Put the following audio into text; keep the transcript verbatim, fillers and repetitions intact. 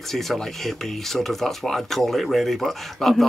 So like hippie, sort of, that's what I'd call it really, but that, mm-hmm.